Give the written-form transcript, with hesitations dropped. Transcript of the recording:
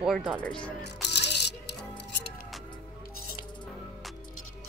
$4.